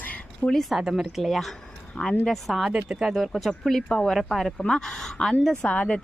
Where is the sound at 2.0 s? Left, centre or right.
Centre.